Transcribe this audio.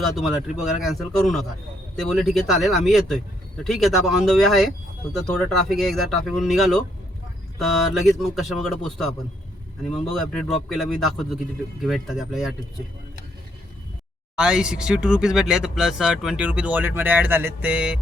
तुम्हाला ट्रिप वगैरे कॅन्सल करू नका. ते बोलले, ठीक आहे, चालेल, आम्ही येतोय. तर ठीक आहे, तर आपण on the way आहे, फक्त थोडं ट्रॅफिक आहे. एकदा ट्रॅफिकवरून निघालो तर लगेच मग कस्टमरकडे पोचतो आपण आणि मग बघू, ट्रिप ड्रॉप केला, मी दाखवतो किती भेटतात आपल्या या ट्रिपचे. I ₹62 भेटले, प्लस ₹20 वॉलेटमध्ये ॲड झालेत ते.